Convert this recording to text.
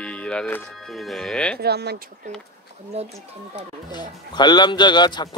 라는 작품이네. 그러면 저길 건너도 된다는 거야. 관람자가 작품.